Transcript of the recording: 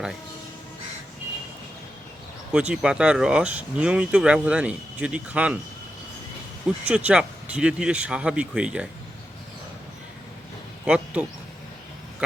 বাড়ায়। কচি পাতার রস নিয়মিত ব্যবধানে যদি খান, উচ্চচাপ ধীরে ধীরে স্বাভাবিক হয়ে যায়। কত্থক।